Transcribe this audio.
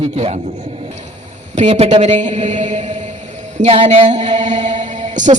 പ്രിയപ്പെട്ടവരെ, ഞാൻ.